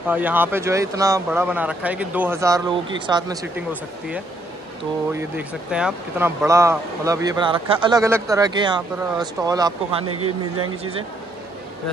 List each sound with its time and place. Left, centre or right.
0.1 s speech: centre
5.1 s speech: centre
10.0 s speech: right